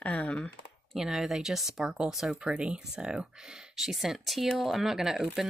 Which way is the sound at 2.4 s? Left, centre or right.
Right.